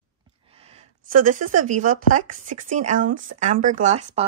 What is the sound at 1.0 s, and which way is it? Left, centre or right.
Speech, right.